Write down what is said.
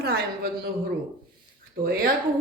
Граємо в одну гру. Хто як